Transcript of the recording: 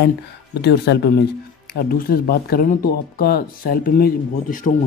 With your self image. और दूसरे से बात करें ना तो आपका सेल्फ इमेज बहुत स्ट्रॉन्ग।